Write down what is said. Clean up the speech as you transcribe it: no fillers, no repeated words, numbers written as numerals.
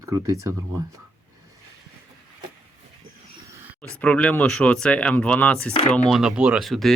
Крутиться нормально. З проблемою, що цей М12 з сьомого набора сюди.